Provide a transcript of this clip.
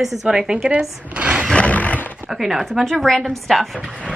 This is what I think it is. Okay, no, it's a bunch of random stuff.